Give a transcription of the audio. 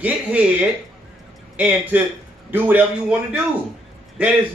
Get head and to do whatever you want to do. That is